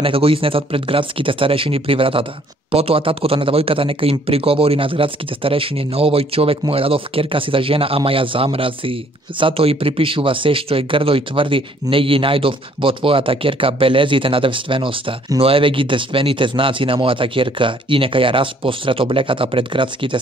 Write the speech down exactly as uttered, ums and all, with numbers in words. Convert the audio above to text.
Нека го изнесат пред градските старешини при вратата. Потоа таткото на девојката нека им приговори на градските старешини: на овој човек му ја дадов ќерка си за жена, ама ја замрази. Затоа и припишува се што е грдо и тврди: не ги најдов во твојата ќерка белезите на девственоста, но еве ги девствените знаци на мојата ќерка, и нека ја распрострат облеката пред градските.